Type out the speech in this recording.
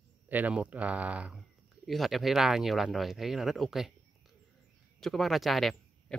Đây là một kỹ thuật em thấy ra nhiều lần rồi, thấy là rất ok. Chúc các bác ra chai đẹp. Em.